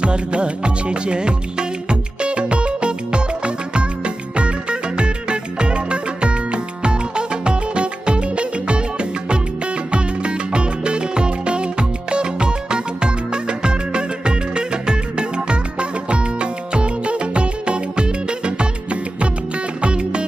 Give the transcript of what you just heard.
Da içecek.